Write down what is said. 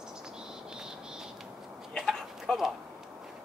Yeah, come on.